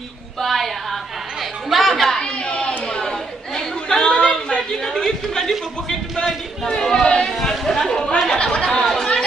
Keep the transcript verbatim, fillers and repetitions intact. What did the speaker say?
Kubaya hapa. Baba. Give me money for pocket money.